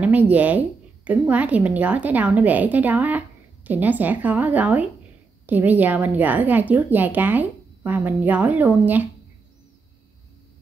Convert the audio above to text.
Nó mới dễ. Cứng quá thì mình gói tới đâu nó bể tới đó thì nó sẽ khó gói. Thì bây giờ mình gỡ ra trước vài cái và mình gói luôn nha.